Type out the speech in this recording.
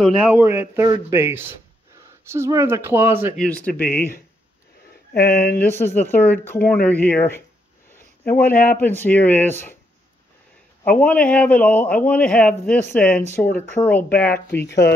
So now we're at third base. This is where the closet used to be. And this is the third corner here. And what happens here is I want to have it all, I want to have this end sort of curl back because